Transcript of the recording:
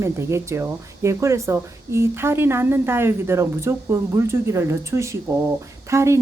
되겠죠. 예, 그래서 이 탈이 났는 다육이들은 무조건 물주기를 늦추시고 탈이